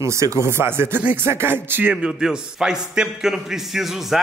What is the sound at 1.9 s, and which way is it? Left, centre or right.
A man's voice, centre.